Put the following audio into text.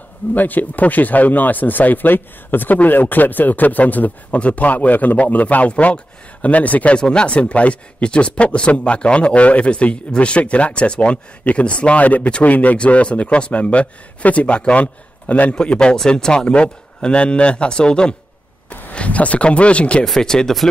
Makes it pushes home nice and safely. There's a couple of little clips that have clipped onto the pipe work on the bottom of the valve block, and then it's a case when that's in place, you just put the sump back on, or if it's the restricted access one, you can slide it between the exhaust and the crossmember, fit it back on, and then put your bolts in, tighten them up, and then that's all done. That's the conversion kit fitted, the